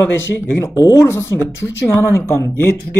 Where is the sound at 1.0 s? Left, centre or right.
Left.